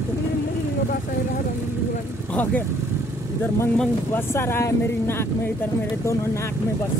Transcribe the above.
Okay, इधर मंग मंग बसा रहा है मेरी नाक में, इधर मेरे दोनों नाक में बस।